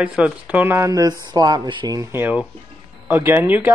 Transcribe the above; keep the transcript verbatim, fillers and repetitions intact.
So let's turn on this slot machine here. Again, you guys.